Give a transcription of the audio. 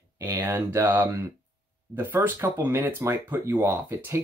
And the first couple minutes might put you off. It takes